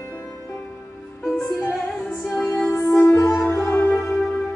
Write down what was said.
En silencio y en secreto.